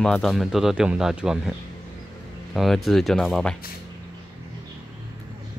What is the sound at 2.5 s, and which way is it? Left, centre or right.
Speech, centre.